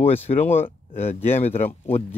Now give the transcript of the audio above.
Сверло диаметром от